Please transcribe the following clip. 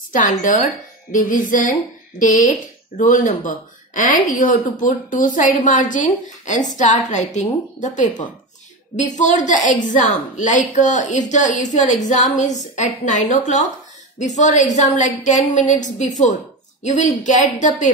Standard, division, date, roll number, and you have to put two side margin and start writing the paper. Before the exam, like if your exam is at 9 o'clock, before exam, like 10 minutes before, you will get the paper.